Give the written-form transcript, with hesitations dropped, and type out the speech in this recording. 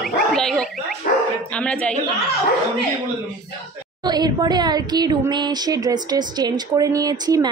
যাই হোক, আমরা যাই। তো এরপরে আর কি রুমে এসে dress trace change করে নিয়েছি।